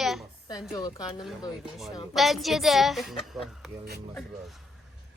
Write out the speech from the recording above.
Bence o karnını doyuruyor şu an. Bence de. Yenilenmesi lazım.